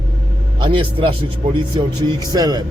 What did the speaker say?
A nie straszyć policją czy XL-em.